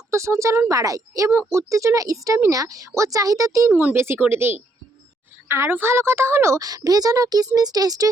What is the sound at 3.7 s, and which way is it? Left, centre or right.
A child's voice, right.